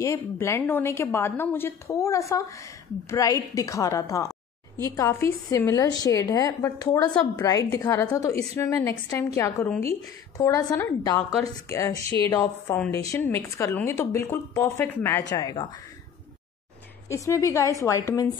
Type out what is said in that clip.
ये ब्लेंड होने के बाद ना मुझे थोड़ा सा ब्राइट दिखा रहा था। ये काफ़ी सिमिलर शेड है बट थोड़ा सा ब्राइट दिखा रहा था, तो इसमें मैं नेक्स्ट टाइम क्या करूँगी, थोड़ा सा ना darker shade of foundation mix कर लूँगी तो बिल्कुल परफेक्ट मैच आएगा। इसमें भी गाइस विटामिन।